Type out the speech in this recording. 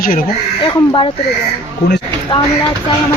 এরকম? এরকম 12-13 জন। কোন? তো আমরা চাই।